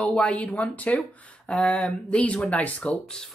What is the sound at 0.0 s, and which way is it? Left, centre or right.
Speech, left.